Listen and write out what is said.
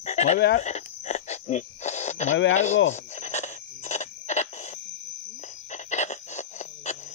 Mueve algo.